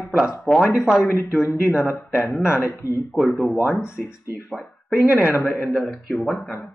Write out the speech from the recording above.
Plus 0.5 into 20 എന്ന് പറഞ്ഞാൽ 10 ആണ്, ഈക്വൽ ടു 165. അപ്പൊ ഇങ്ങനെയാണ് നമ്മൾ എന്താണ് Q1 കണ്ടെത്തുന്നത്.